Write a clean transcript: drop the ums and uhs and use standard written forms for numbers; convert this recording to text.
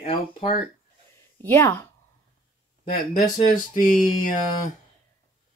L part? Yeah. That this is the